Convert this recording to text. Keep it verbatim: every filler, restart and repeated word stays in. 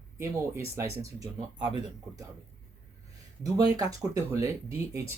MoS লাইসেন্সের জন্য আবেদন করতে হবে। দুবাইয়ে কাজ করতে হলে ডিএইচ।